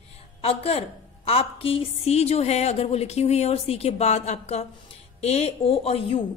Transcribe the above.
अगर आपकी सी जो है अगर वो लिखी हुई है और सी के बाद आपका ए, ओ और यू,